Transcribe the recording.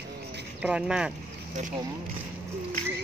ร้อนมาก แต่ผม